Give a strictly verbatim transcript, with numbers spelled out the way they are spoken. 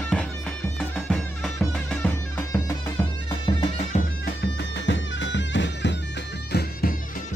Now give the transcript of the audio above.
(no speech)